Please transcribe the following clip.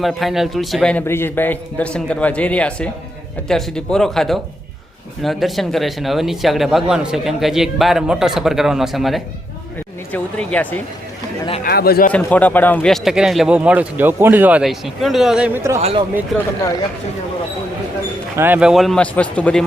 અમારે ફાઇનલ તુલસીભાઈ અને બ્રિજેશભાઈ દર્શન કરવા જઈ રહ્યા છે. અત્યાર સુધી પોરો ખાધો અને દર્શન કરે છે અને હવે નીચે આગળ ભાગવાનું છે, કેમ કે હજી એક બાર મોટો સફર કરવાનો છે અમારે. નીચે ઉતરી ગયા છે અને આ બાજુ છે ને ફોટા પાડવામાં વેસ્ટ કરીને એટલે બહુ મોડું થઈ ગયું. કુંડ જોવા જાય છે. કુંડ જોવા જાય મિત્રો. હાલો મિત્રો, તમને એક હા ભાઈ, ઓલમોસ્ટ વસ્તુ બધી.